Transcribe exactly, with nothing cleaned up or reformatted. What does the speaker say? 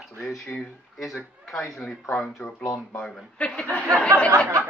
Natalie, as she is occasionally prone to a blonde moment. Um,